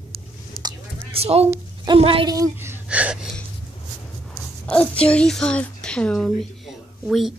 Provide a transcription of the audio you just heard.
So I'm riding a 35-pound weight.